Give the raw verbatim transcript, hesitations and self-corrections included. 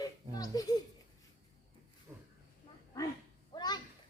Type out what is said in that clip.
อืม